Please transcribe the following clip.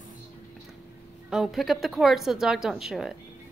Oh, pick up the cord so the dog don't chew it.